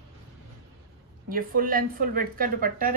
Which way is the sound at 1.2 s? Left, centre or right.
Right.